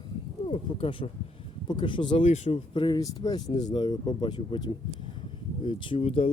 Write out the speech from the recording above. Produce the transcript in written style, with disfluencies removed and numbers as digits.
Ну, поки що залишив приріст весь, не знаю, побачу потім, чи удалити.